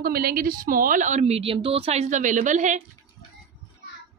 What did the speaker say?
को मिलेंगे जी स्मॉल और मीडियम, दो साइज़ अवेलेबल हैं।